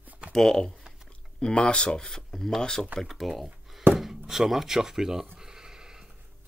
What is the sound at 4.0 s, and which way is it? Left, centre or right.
Speech, centre.